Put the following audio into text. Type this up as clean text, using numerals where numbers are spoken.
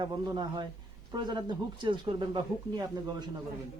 বন্ধ না হয়, প্রয়োজন আপনি হুক চেঞ্জ করবেন বা হুক নিয়ে আপনি গবেষণা করবেন।